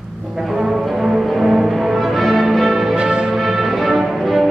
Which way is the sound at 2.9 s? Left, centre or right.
Centre.